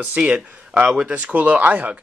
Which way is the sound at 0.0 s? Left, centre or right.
Centre.